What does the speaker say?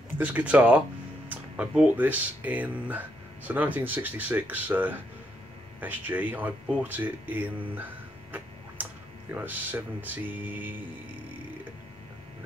This guitar, I bought this in, it's a 1966 SG. I bought it in, I think about 70.